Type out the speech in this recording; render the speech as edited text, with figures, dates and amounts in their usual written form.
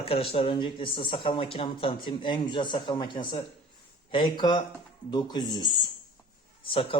Arkadaşlar, öncelikle size sakal makinamı tanıtayım. En güzel sakal makinesi HK 900. Sakal.